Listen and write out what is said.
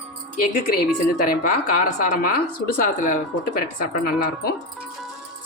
Egg gravy செஞ்சு தரேன்ப்பா. காரசாரமாக சுடுசாதத்தில் போட்டு பிரட்டி சாப்பிட்டா நல்லாயிருக்கும்.